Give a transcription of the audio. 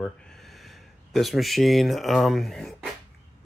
This machine.